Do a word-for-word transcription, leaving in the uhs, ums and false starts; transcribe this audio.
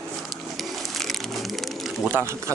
หมูตัง